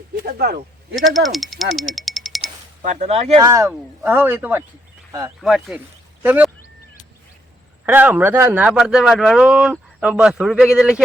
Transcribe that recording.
એક જ બારો. એક જ બારું હારું હેડ. પાડતો તો આવજે. હા, એ તો વાત છે. હા. વાત છે તમે. અરે, હમણાં તો ના પાડતા વાટવાનું, 200 રૂપિયા કીધે. એટલે.